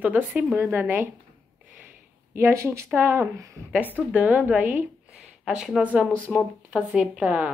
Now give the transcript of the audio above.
Toda semana, né? E a gente tá estudando aí. Acho que nós vamos fazer pra.